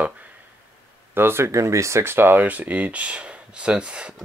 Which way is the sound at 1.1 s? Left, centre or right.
Right.